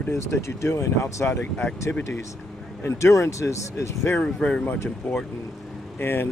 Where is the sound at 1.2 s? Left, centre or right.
Left.